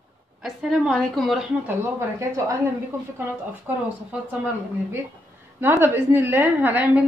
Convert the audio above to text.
السلام عليكم ورحمة الله وبركاته. أهلا بكم في قناة أفكار ووصفات سمر من البيت. النهاردة بإذن الله هنعمل.